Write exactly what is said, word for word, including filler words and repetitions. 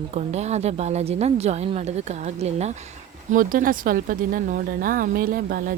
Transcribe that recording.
ಅಂದ್ಕೊಂಡೆ, ಆದರೆ ಬಾಲಾಜಿನ ಜಾಯಿನ್ ಮಾಡೋದಕ್ಕೆ ಆಗಲಿಲ್ಲ. ಮುದ್ದುನ ಸ್ವಲ್ಪ ದಿನ ನೋಡೋಣ, ಆಮೇಲೆ ಬಾಲಾಜಿ.